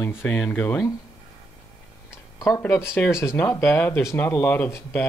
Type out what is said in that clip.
Fan going. Carpet upstairs is not bad. There's not a lot of bad.